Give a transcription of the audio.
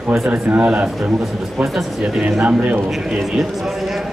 Puede estar destinada a las preguntas y respuestas, si ya tienen hambre o se quieren ir.